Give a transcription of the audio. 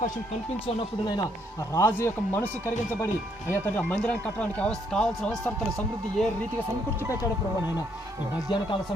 అవకాశం కల్పించు అన్నప్పుడు నైనా ఆ రాజు యొక్క మనసు కరిగించబడి అయ్యా తండ్రి ఆ మందిరాన్ని కట్టడానికి కావాల్సిన అవసరతలు సమృద్ధి ఏ రీతిగా సమకూర్చి పెట్టాడు ప్రభు నాయన. ఈ మధ్యాహ్న కాల.